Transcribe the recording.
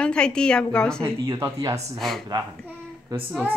太低啊，不高兴。太低了，到地下室他会不大很。可是四楼。